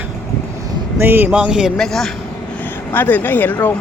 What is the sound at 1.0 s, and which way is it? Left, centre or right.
Speech, right.